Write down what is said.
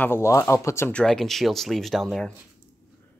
Have a lot. I'll put some Dragon Shield sleeves down there.